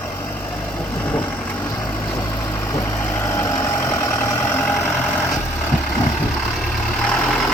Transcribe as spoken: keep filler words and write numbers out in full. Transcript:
(no speech)